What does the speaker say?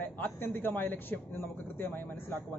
ആത്യന്തികമായ ലക്ഷ്യം എന്ന് നമുക്ക് കൃത്യമായി മനസ്സിലാക്കുവാൻ.